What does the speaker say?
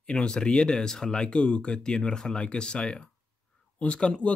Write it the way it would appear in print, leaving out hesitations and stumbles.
En ons rede is gelyke hoeke teenoor gelyke sye. Ons kan ook